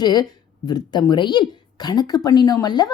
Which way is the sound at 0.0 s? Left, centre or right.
Centre.